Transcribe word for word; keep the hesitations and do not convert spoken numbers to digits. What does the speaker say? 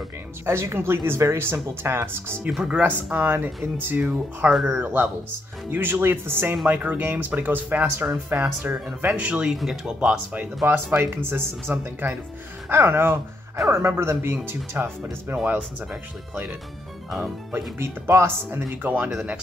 Games. As you complete these very simple tasks, you progress on into harder levels. Usually it's the same micro games, but it goes faster and faster, and eventually you can get to a boss fight. The boss fight consists of something kind of, I don't know, I don't remember them being too tough, but it's been a while since I've actually played it. Um, but you beat the boss, and then you go on to the next